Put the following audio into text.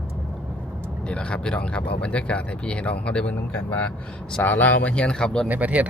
นี่แหละครับพี่น้องครับเอาบรรยากาศให้พี่ให้น้องเขาได้เบิ่งนำกันว่าสาวลาวมาเฮียนขับรถในประเทศ